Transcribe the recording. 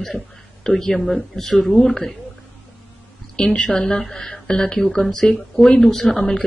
तो ये अमल ज़रूर करें। इंशाअल्लाह अल्लाह के हुक्म से कोई दूसरा अमल।